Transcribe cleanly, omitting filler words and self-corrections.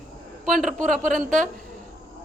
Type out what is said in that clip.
पंढरपुरापर्यंत.